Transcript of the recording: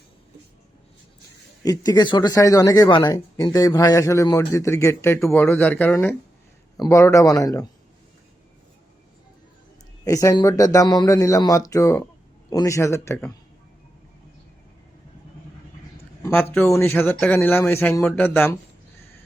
এর থেকে ছোটো সাইজ অনেকেই বানায়, কিন্তু এই ভাই আসলে মসজিদের গেটটা একটু বড়, যার কারণে বড়টা বানাইলো। এই সাইনবোর্ডটার দাম আমরা নিলাম মাত্র 19,000 টাকা। মাত্র 19,000 টাকা নিলাম এই সাইনবোর্ডটার দাম।